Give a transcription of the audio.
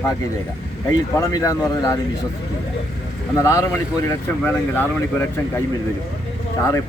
ഭാഗ്യരേഖ. കയ്യിൽ പണമില്ല എന്ന് പറഞ്ഞാൽ ആരും വിശ്വസിക്കില്ല. എന്നാൽ 6 മണിക്ക് 1 ലക്ഷം വേണമെങ്കിൽ 6 മണിക്ക് 1 ലക്ഷം കൈമേൽ വരും. 6.